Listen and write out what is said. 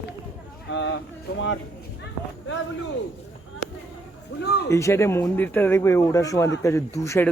তোমার এই সাইডে মন্দিরটা দেখবে, ওঠার সময় দেখতে পাচ্ছি দু সাইডে।